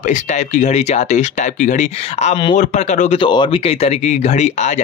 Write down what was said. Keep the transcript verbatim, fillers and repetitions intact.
इस टाइप की घड़ी चाहते हो, इस टाइप की घड़ी। आप मोर पर करोगे तो और भी कई तरीके की घड़ी आ जाएगी।